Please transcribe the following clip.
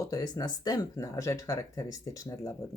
To jest następna rzecz charakterystyczna dla wodników.